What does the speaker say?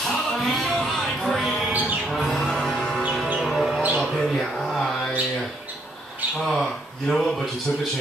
Jalapeno eye cream. All up in your eye. You know what? But you took a chance.